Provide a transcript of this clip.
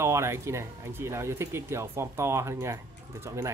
To này anh chị này, anh chị nào yêu thích cái kiểu form to như này thì chọn bên này.